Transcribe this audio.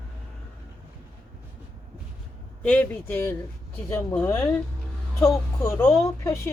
랩이 될 지점을 초크로 표시.